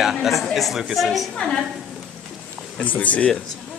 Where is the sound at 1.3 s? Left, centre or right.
Centre.